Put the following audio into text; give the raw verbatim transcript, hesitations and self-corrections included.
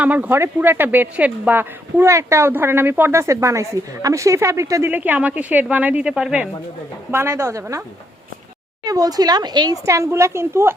আমার ঘরে পুরো একটা বেডশেড বা পুরো একটা ধরেন আমি পর্দা সেট বানাইছি, আমি সেই ফ্যাব্রিকটা দিলে কি আমাকে শেড বানায় দিতে পারবেন? বানায় দেওয়া যাবে না? বলছিলাম এই স্ট্যান্ডগুলো কিন্তু।